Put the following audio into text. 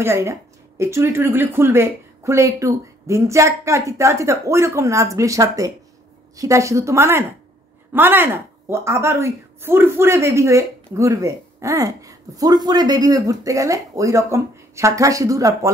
জানি না। এই চুড়ি টুড়িগুলি খুলবে, খুলে একটু ধিনচাক্কা চিতা চিতা ওই রকম নাচগুলির সাথে সীতার সিঁদুর তো মানায় না, মানায় না। ও আবার ওই ফুরফুরে বেবি হয়ে ঘুরবে। হ্যাঁ, ফুরফুরে বেবি হয়ে ঘুরতে গেলে ওই রকম শাখা সিঁদুর আর পলা।